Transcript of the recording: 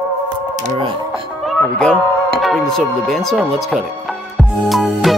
All right, here we go. Bring this over to the bandsaw and let's cut it.